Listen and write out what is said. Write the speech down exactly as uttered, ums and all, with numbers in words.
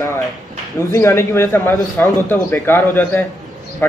ना आए। लूजिंग आने की वजह से हमारा जो साउंड होता है वो बेकार हो जाता है।